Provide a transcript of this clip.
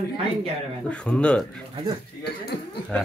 খুব সুন্দর। হ্যাঁ।